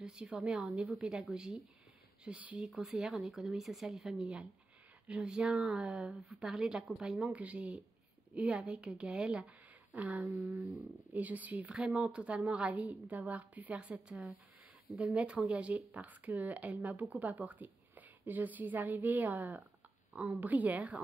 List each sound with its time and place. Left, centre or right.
0.0 s a woman's voice: centre
2.2 s speech: centre
2.6 s speech: centre
4.1 s a woman's voice: centre
7.2 s a woman's voice: right